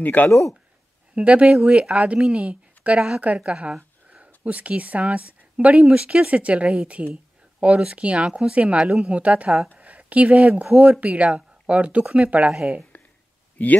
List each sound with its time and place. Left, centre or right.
0.0 s speech: left
1.1 s speech: right